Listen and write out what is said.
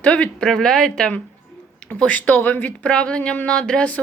То відправляєте поштовим відправленням на адресу.